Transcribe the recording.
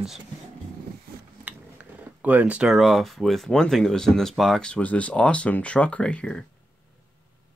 Go ahead and start off with one thing that was in this box was this awesome truck right here.